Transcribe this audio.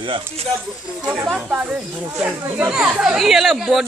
Il y a le.